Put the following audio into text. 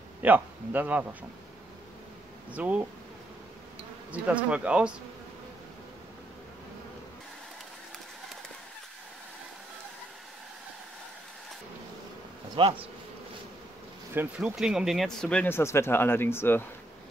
Ja, und das war's auch schon. So sieht das Volk aus. Das war's. Für einen Flugling, um den jetzt zu bilden, ist das Wetter allerdings